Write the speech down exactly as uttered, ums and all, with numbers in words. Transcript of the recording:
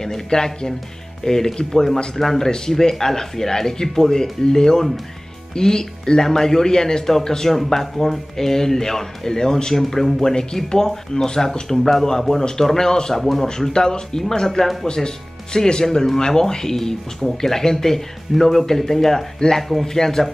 En el Kraken, el equipo de Mazatlán recibe a la Fiera, el equipo de León. Y la mayoría en esta ocasión va con el León. El León siempre un buen equipo, nos ha acostumbrado a buenos torneos, a buenos resultados. Y Mazatlán pues es, sigue siendo el nuevo y pues como que la gente no veo que le tenga la confianza.